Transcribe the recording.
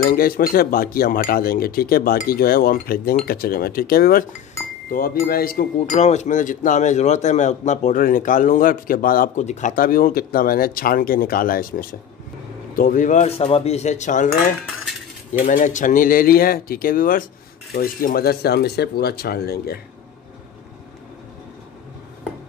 लेंगे इसमें से, बाकी हम हटा देंगे, ठीक है। बाकी जो है वो हम फेंक देंगे कचरे में, ठीक है व्यूअर्स। तो अभी मैं इसको कूट रहा हूँ, इसमें से जितना हमें ज़रूरत है मैं उतना पाउडर निकाल लूँगा। उसके बाद आपको दिखाता भी हूँ कितना मैंने छान के निकाला है इसमें से। तो व्यूअर्स हम अभी इसे छान रहे हैं। ये मैंने छन्नी ले ली है, ठीक है व्यूअर्स। तो इसकी मदद से हम इसे पूरा छान लेंगे।